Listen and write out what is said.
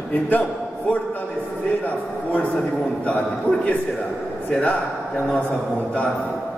Então, fortalecer a força de vontade. Por que será? Será que a nossa vontade